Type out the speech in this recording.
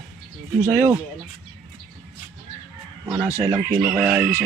Yung sa'yo? Mga nasa ilang kilo kaya yun sa'yo?